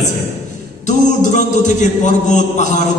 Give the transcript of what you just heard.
দূর দূরান্ত থেকে পর্বত পাহাড়।